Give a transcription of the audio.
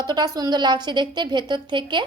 কতটা সুন্দর লাগছে দেখতে ভেতর থেকে।